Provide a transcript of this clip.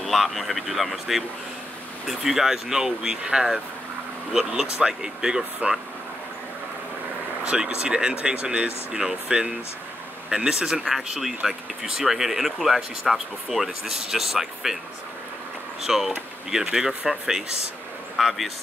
A lot more heavy duty, a lot more stable. If you guys know, we have what looks like a bigger front. So you can see the end tanks on this, you know, fins. And this isn't actually, like, if you see right here, the intercooler actually stops before this. This is just like fins. So you get a bigger front face, obviously.